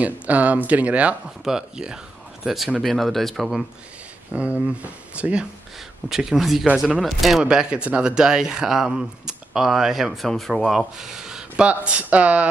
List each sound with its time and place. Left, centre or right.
0.0 s speech: centre
4.3 s speech: centre
7.4 s speech: centre